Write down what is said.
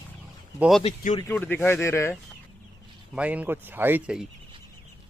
बहुत ही cute cute दिखाई दे रहे हैं भाई, इनको छाई चाहिए।